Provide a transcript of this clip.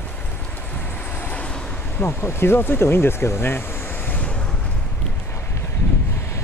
まあ、傷はついてもいいんですけどね。